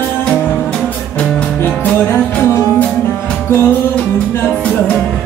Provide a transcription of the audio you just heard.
Mi corazón como una flor.